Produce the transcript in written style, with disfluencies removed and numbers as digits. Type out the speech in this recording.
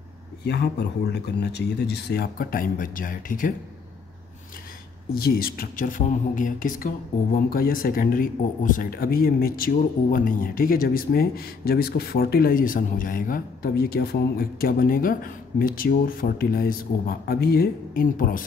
यहाँ पर होल्ड करना चाहिए था जिससे आपका टाइम बच जाए, ठीक है। ये स्ट्रक्चर फॉर्म हो गया किसका, ओवम का या सेकेंडरी ओओसाइट। अभी ये मैच्योर ओवा नहीं है, ठीक है। जब इसका फर्टिलाइजेशन हो जाएगा तब ये क्या बनेगा, मैच्योर फर्टिलाइज ओवा। अभी ये इन प्रोसेस।